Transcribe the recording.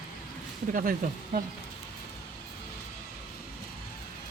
একটু কাছে তো।